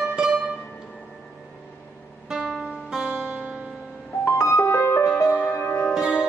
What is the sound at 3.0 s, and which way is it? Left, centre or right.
Music, centre.